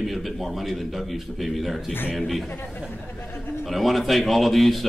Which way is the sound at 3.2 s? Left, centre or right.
Left.